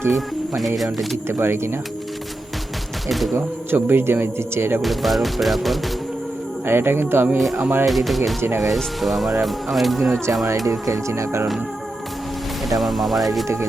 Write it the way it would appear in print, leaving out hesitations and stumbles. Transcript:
কি মানে এই রাউন্ডটা জিততে পারে কিনা। এই দেখো 24 ড্যামেজ দিচ্ছে, এটা বলে 12 প্যারাপল। আর এটা কিন্তু আমি আমার আইডিতে খেলছি না গাইস, তো আমার অনেকদিন হচ্ছে আমার আইডিতে খেলছি না, কারণ এটা আমার মামার আইডিতে খেলছি।